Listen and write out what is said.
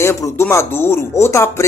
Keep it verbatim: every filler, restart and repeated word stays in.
Exemplo, do Maduro, ou tá